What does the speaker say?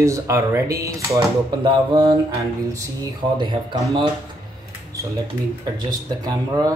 These are ready, so I'll open the oven and we'll see how they have come up. So let me adjust the camera.